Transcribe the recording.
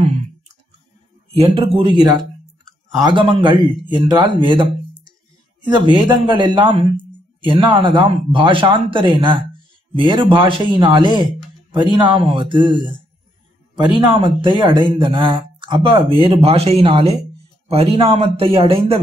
என்று கூறுகிறார். ஆகமங்கள் என்றால் வேதம். இந்த வேதங்கள் எல்லாம் என்ன ஆனதாம்? பாஷாந்தரேன, வேறு பாஷையினாலே பரிணாமவது, பரிணாமத்தை அடைந்தன. அப்ப வேறு பாஷையினாலே பரிணாமத்தை அடைந்த